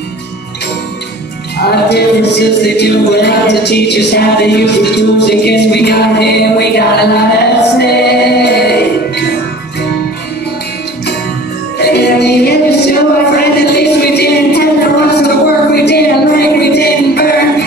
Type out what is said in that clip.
Our differences, they do what have to teach us how to use the tools and gifts we got here. We got a lot at stake. And in the end, you're still my friend. At least we didn't have to rush to work. We didn't break, we didn't burn.